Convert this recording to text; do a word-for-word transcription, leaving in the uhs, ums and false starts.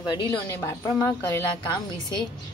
વડીલોને બાળપણમાં કરેલા કામ વિશે.